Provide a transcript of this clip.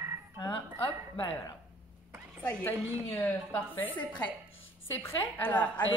Hein, hop, bah voilà. Ça y est. Timing parfait. C'est prêt. C'est prêt? Alors,